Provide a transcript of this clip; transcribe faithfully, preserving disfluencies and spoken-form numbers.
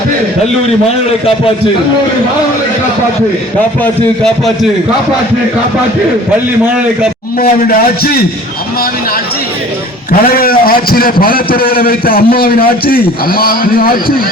கல்லூரி மாணவர்களை காப்பாற்று. கல்லூரி மாணவர்களை காப்பாற்று. காப்பாற்று, காப்பாற்று. காப்பாற்று, காப்பாற்று. பள்ளி மாணவர்களை காப்ப- அம்மாவின் ஆட்சி. அம்மாவின் ஆட்சி. கழக ஆட்சியில பல துறைகளை வைத்த அம்மாவின் ஆட்சி. அம்மாவின் ஆட்சி.